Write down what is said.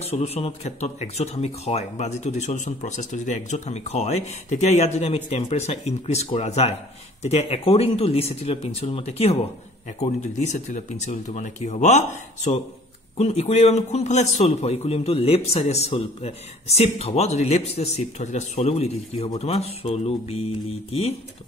চলিউশ্যনৰ ক্ষেত্ৰত এক্সোথাৰ্মিক হয় বা যিটো ডিচলিউশ্যন প্ৰচেছটো যদি এক্সোথাৰ্মিক হয়, তেতিয়া ইয়াত যদি আমি টেম্পাৰেচাৰ ইনক্ৰিজ কৰা যায়, তেতিয়া একৰ্ডিং টু লি চেটিলিয়াৰ প্ৰিন্সিপল মতে কি হ'ব? একৰ্ডিং টু লি চেটিলিয়াৰ প্ৰিন্সিপলটো মানে কি হ'ব? চ' কোন ইকুইলিব্ৰিয়াম কোনফালে চল্ভ হয়? ইকুইলিব্ৰিয়ামটো লেফ্ট চাইডে চল্ভ শ্বিফ্ট হ'ব। যদি লেফ্ট চাইডে শ্বিফ্ট হয়, তেতিয়া চলুবিলিটি কি হ'ব তোমাৰ? চলুবিলিটি।